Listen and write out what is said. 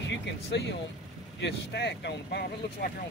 You can see them just stacked on the bottom. It looks like they're on